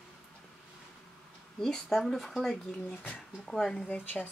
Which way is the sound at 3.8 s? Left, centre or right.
Left.